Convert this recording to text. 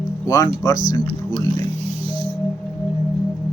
1% ভুল নেই।